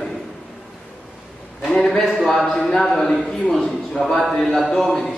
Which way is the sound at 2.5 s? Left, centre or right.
Centre.